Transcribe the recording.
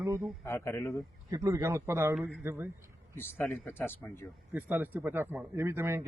હતું? હા, કરેલું હતું. કેટલું વીઘાનું ઉત્પાદન આવેલું છે ભાઈ? 45-50 મણ જેવું. 45થી 50 મણ. એ બી તમે.